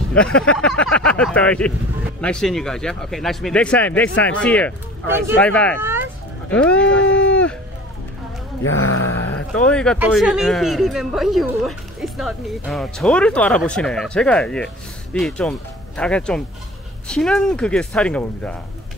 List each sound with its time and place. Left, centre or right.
0.1 s speech: centre
5.8 s a sound: centre
6.5 s speech: centre
7.1 s speech: left
8.6 s a sound: left
9.6 s speech: centre